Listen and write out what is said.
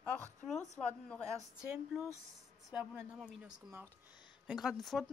8 plus, warten noch erst 10 plus. Zwei Abonnenten haben wir Minus gemacht. Bin gerade in Fortnite.